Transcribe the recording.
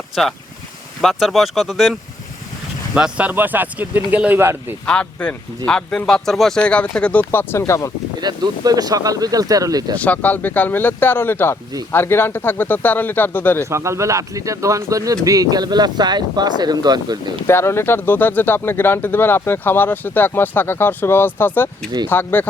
আচ্ছা, বাচ্চার বয়স কতদিন? বাচ্চার বয়স আজকের দিন গেল ওই 8 দিন। 8 দিন। জি। 8 দিন বাচ্চার বয়সে এই গাভী থেকে দুধ পাচ্ছেন কেমন? এটা দুধ পাবে সকাল বিকাল 13 লিটার। সকাল বিকাল মিলে 13 লিটার। জি। আর গ্যারান্টি থাকবে তো 13 লিটার দুধের? সকালবেলা 8 লিটার দোহান করে নেবে, বিকালবেলা 4-5 এরকম দোহান করে নেবে। 13 লিটার দুধের যেটা আপনি গ্যারান্টি দিবেন, আপনার খামারের সাথে এক মাস থাকা খাওয়ার সুব্যবস্থা আছে। জি। থাকবে।